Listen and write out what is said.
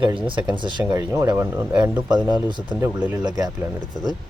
കഴിഞ്ഞു, second session കഴിഞ്ഞു. രണ്ടും 14 ദിവസത്തിന്റെ ഉള്ളിലുള്ള ഗ്യാപ്പിലാണ് എടുത്തത്.